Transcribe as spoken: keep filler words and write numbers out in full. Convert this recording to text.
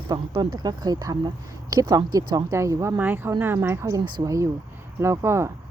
สองต้นแต่ก็เคยทำแล้ว คิดสองจิตสองใจอยู่ว่าไม้เข้าหน้าไม้เขายังสวยอยู่ เราก็